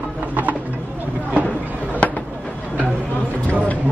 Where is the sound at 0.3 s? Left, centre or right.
Right.